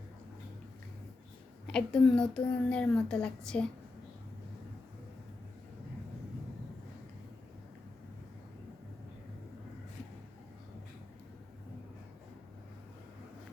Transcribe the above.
একদম নতুনের মতো লাগছে।